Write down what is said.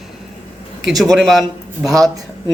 কিছু পরিমাণ ভাত।